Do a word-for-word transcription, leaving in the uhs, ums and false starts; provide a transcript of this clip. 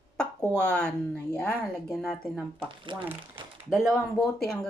Pakwan. Ayan, lagyan natin ng pakwan. Dalawang bote ang